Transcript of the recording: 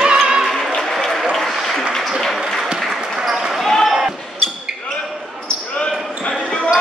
Washington.